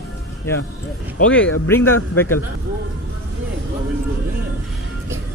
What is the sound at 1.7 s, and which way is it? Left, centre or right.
Speech, centre.